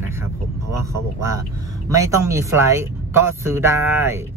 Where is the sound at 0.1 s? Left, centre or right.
Centre.